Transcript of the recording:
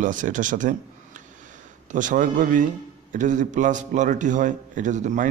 আছে এটার সাথে। তো স্বাভাবিকভাবেই এটা যদি প্লাস পোলারিটি হয়, এটা যদি।